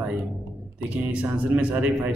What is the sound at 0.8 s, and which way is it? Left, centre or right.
A man's voice, right.